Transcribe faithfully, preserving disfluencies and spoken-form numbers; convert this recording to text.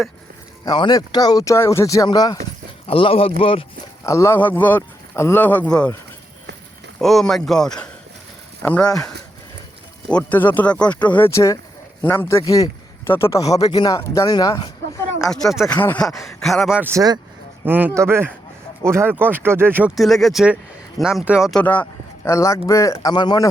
অনেকটা উঁচায় উঠেছি আমরা। আল্লাহ আকবর, আল্লাহ আকবর, আল্লাহ আকবর। ও মাই গড, আমরা উঠতে যতটা কষ্ট হয়েছে নামতে কি ততটা হবে কি না জানি না। আস্তে আস্তে খাড়া খাড়া বাড়ছে, তবে ওঠার কষ্ট যে শক্তি লেগেছে নামতে অতটা লাগবে আমার মনে।